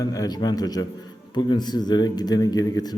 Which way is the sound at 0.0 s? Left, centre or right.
Centre.